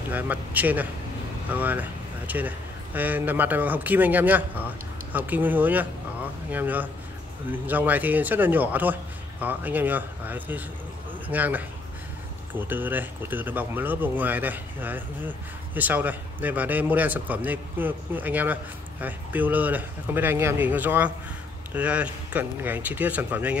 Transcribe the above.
Đấy, mặt trên này, ngoài này, đấy, trên này. Đây là mặt này bằng hợp kim anh em nhé. Đó, hợp kim nguyên khối nhá. Đó, anh em nhớ. Dòng này thì rất là nhỏ thôi. Đó, anh em nhớ. Đấy, phía ngang này, cổ từ đây, cổ từ được bọc một lớp ở ngoài đây. Đấy, phía sau đây. Đây và đây model sản phẩm đây anh em đây. Đấy, Pioneer này, không biết anh em nhìn có rõ không? Tôi ra cận cảnh chi tiết sản phẩm cho anh em.